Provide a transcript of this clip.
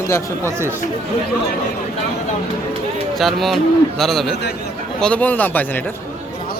125, 4 মন ধরা যাবে। কত পর্যন্ত দাম পাইছেন এটার?